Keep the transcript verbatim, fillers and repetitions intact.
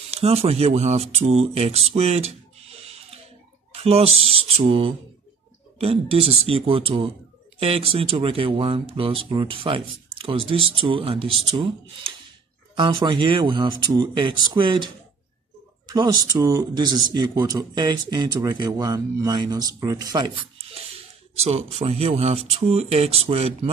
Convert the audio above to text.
Now from here we have two x squared plus two, then this is equal to x into bracket one plus root five, because this two and this two. And from here we have two x squared plus two, this is equal to x into bracket one minus root five. So from here we have two x squared.